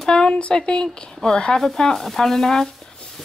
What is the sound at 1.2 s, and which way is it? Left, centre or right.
Speech, left.